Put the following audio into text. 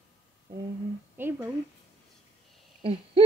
Mm-hmm. They both.